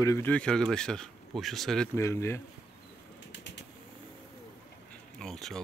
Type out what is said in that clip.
Böyle video ki arkadaşlar, boşa seyretmeyelim diye. Alçal.